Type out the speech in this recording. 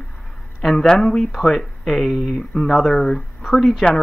And then we put another pretty generous